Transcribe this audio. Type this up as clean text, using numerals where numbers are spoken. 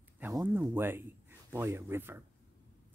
Now on the way by a river,